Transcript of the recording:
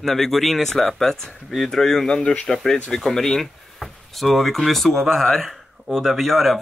När vi går in i släpet, vi drar ju undan duschdraperiet så vi kommer in. Så vi kommer ju sova här. Och det vi gör är att